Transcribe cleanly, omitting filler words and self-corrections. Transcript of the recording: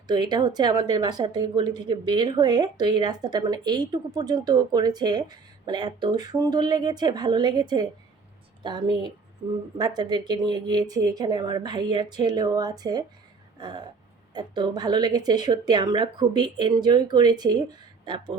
তো এটা হচ্ছে আমাদের বাসা থেকে গলি থেকে বের হয়ে তো এই রাস্তাটা মানে এইটুকু পর্যন্ত করেছে, মানে এত সুন্দর লেগেছে, ভালো লেগেছে। তা আমি বাচ্চাদেরকে নিয়ে গিয়েছি, এখানে আমার ভাইয়ার ছেলেও আছে। এত ভালো লেগেছে সত্যি, আমরা খুবই এনজয় করেছি। তারপর।